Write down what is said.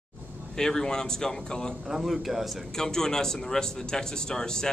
Hey everyone, I'm Scott McCullough. And I'm Luke Gazdic. Come join us and the rest of the Texas Stars.